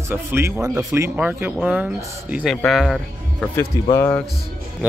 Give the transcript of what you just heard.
It's a flea one, the flea market ones. These ain't bad for 50 bucks.